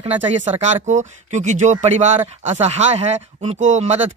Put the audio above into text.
रखना चाहिए सरकार को, क्योंकि जो परिवार असहाय है उनको मदद।